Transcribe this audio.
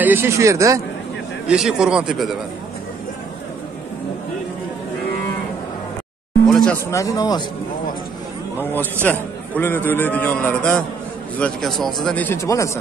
Eshik shu yerda. Eshik Qo'rg'ontepada mana. Bolachasi xunaji Novoz. Novvoscha pulini to'laydiganlaridan zuvachkasi og'zida nechinchi bolasi?